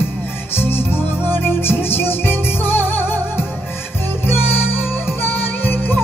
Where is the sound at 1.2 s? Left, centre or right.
Left.